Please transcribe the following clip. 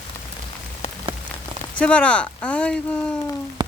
저 봐라. 아이고.